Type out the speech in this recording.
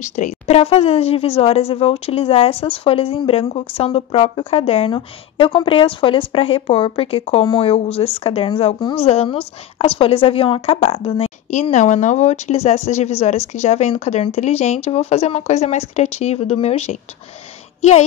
23. Para fazer as divisórias, eu vou utilizar essas folhas em branco que são do próprio caderno. Eu comprei as folhas para repor, porque como eu uso esses cadernos há alguns anos, as folhas haviam acabado, né? E não, eu não vou utilizar essas divisórias que já vem no caderno inteligente, eu vou fazer uma coisa mais criativa do meu jeito. E aí,